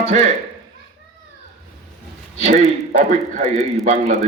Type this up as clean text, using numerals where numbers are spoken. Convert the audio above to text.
আছে, সেই অপেক্ষায় এই বাংলাদেশ।